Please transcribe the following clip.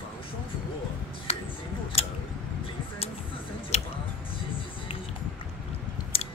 房双主卧全新落成，034398777。